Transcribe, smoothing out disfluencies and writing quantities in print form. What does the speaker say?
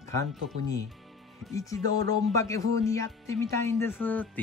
監督に一度ロンバケ風にやってみたいんですって。